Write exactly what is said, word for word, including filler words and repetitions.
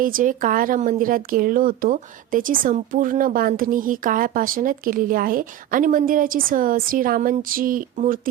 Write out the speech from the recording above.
जे काळाराम मंदिरात गेलेलो होतो, त्याची संपूर्ण बांधणी ही काळ्या पाषाणात केलेली आहे आणि मंदिराची स श्रीरामांची मूर्ती.